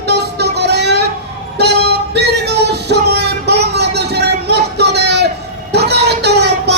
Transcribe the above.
করে তারা দীর্ঘ সময় বাংলাদেশের মসনদে থাকার তারা।